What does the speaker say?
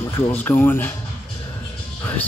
Drills going.